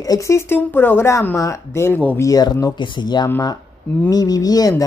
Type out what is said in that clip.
Existe un programa del gobierno que se llama Mi Vivienda.